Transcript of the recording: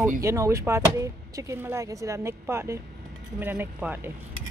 You know which part of the chicken I like? You see that neck part there? Give me the neck part there.